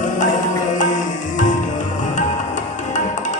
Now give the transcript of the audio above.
(no speech)